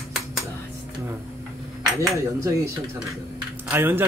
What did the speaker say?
진짜. 응. 아니야, 연장이 시원찮아서. 아, 연장.